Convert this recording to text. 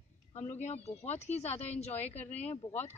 हम लोग यहाँ बहुत ही ज़्यादा एंजॉय कर रहे हैं, बहुत।